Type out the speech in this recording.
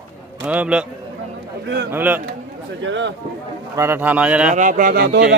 ဘျုး ဘျုး ပြၢတထါနီၤယဲ ပြၢတထါ